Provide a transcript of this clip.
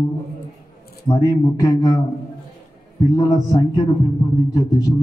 మరీ ముఖ్యంగా పిల్లల సంఖ్యను పెంపొందించే దిశలో.